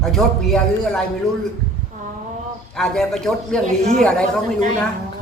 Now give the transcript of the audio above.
ประชดเมียหรืออะไรไม่รู้ อ๋อ อาจจะประชดเรื่องเหี้ยอะไรเขาไม่รู้นะ